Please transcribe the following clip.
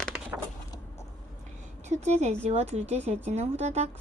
첫째 돼지와 둘째 돼지는 후다닥.